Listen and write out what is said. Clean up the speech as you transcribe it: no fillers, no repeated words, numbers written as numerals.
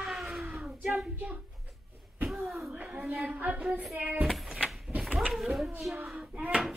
Jump, jump. And then up the stairs. Good job. And